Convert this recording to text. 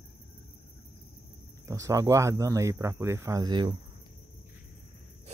Estão só aguardando aí para poder fazer o.